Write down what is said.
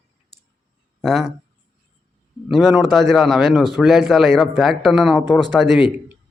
ನೀವೇ ನೋಡ್ತಾ ಇದ್ದೀರಾ, ನಾವೇನು ಸುಳ್ಳು ಹೇಳ್ತಾ ಇಲ್ಲ, ಇರೋ ಫ್ಯಾಕ್ಟನ್ನು ನಾವು ತೋರಿಸ್ತಾ ಇದ್ದೀವಿ.